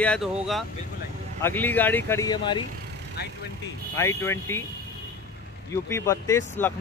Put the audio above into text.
है तो होगा। बिल्कुल। अगली गाड़ी खड़ी है हमारी i20 UP 32 Lucknow.